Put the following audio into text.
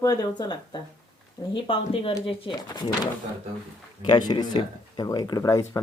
रुपये देवचो लागता आणि ही पावती गरजेची आहे. हे बघा, कॅश रिसिप्ट. हे बघा, इकडे प्राइस पण.